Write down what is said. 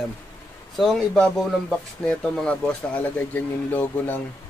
So ang ibabaw ng box nito mga boss, nakalagay dyan yung logo ng